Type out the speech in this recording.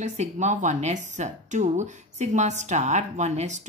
Sigma 1s2 sigma star 1s2.